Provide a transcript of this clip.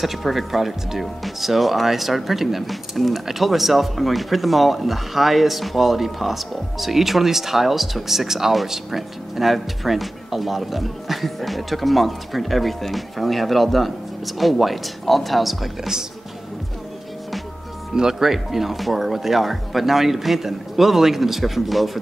Such a perfect project to do. So I started printing them, and I told myself I'm going to print them all in the highest quality possible. So each one of these tiles took 6 hours to print, and I have to print a lot of them. It took a month to print everything. Finally have it all done. It's all white. All the tiles look like this. And they look great, you know, for what they are. But now I need to paint them. We'll have a link in the description below for